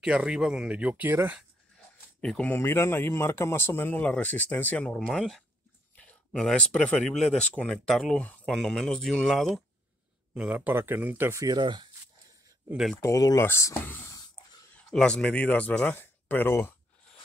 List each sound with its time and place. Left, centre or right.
0.0 s speech: centre
2.4 s speech: left
4.0 s speech: centre
4.9 s speech: centre
10.3 s speech: centre
10.7 s speech: right
11.4 s speech: right
13.0 s speech: left
14.9 s speech: centre
16.0 s speech: left